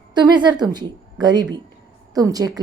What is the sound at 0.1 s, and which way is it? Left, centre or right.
A woman's voice, centre.